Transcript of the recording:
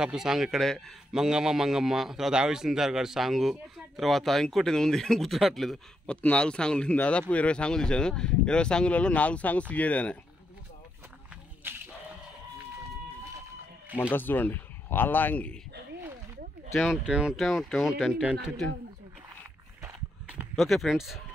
Song ఇక్కడే, మంగమ్మ మంగమ్మ, తర్వాత ఆవేశిందారు గారి సాంగు, తర్వాత ఇంకోటి ఉంది గుర్తు రావట్లేదు. మొత్తం 4 సాంగులు, దాదాపు 20 సాంగులు తీశాను. 20 సాంగులలో 4 సాంగ్స్ ఈ ఏరియానే. మన డ్రెస్ చూడండి, అలాంగి. 10 10 10 10 10 10 10. Okay friends.